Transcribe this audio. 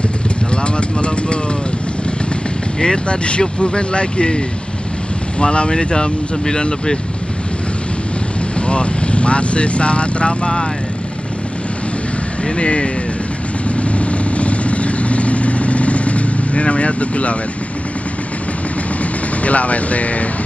Selamat malam, bos. Kita di Kebumen lagi. Malam ini jam 9 lebih. Oh, masih sangat ramai. Ini namanya Tugu Lawet. Ini Lawete.